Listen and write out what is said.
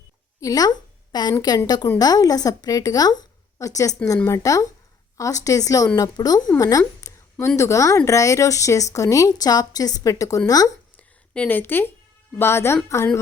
ఇలా ప్యాన్కి అంటకుండా ఇలా సపరేట్గా వచ్చేస్తుంది అనమాట. ఆ స్టేజ్లో ఉన్నప్పుడు మనం ముందుగా డ్రై రోస్ట్ చేసుకొని చాప్ చేసి పెట్టుకున్న నేనైతే బాదం అండ్.